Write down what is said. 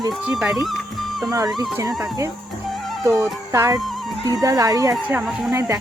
বেস্টির বাড়ি, তোমরা অলরেডি চেনো তাকে। তো তার দিদা দাঁড়িয়ে আছে, আমাকে মনে হয়।